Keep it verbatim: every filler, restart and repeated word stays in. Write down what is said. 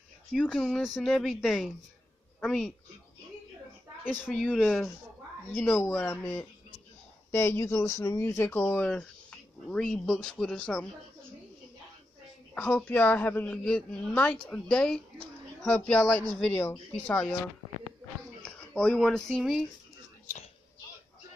You can listen to everything. I mean, it's for you to, you know what I meant. That you can listen to music or read books with or something. I hope y'all having a good night or day. Hope y'all like this video. Peace out, y'all. Or you wanna see me?